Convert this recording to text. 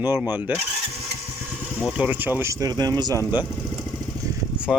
Normalde motoru çalıştırdığımız anda far